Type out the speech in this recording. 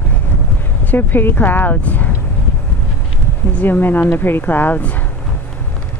These are pretty clouds. Zoom in on the pretty clouds.